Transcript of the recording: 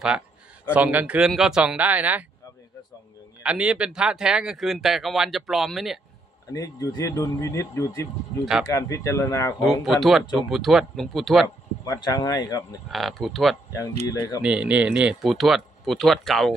พระส่องกลางคืนก็ส่องได้นะ ครับนี่ก็ส่องอย่างนี้ อันนี้เป็นพระแท้กลางคืนแต่กลางวันจะปลอมไหมเนี่ย อันนี้อยู่ที่ดุลพินิจอยู่ที่การพิจารณาของ ดูปู่ทวดดูปู่ทวดหลวงปู่ทวด วัดช้างให้ครับนี่ ปู่ทวด อย่างดีเลยครับ นี่ปู่ทวดปู่ทวดเก่า